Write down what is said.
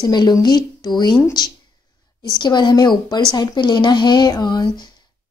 मैं लूँगी 2 इंच। इसके बाद हमें ऊपर साइड पे लेना है।